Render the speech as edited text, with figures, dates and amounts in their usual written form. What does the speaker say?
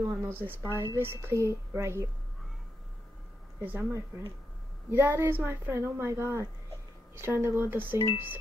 Everyone knows this spot. It's basically right here. Is that my friend? That is my friend. Oh my god. He's trying to go to the same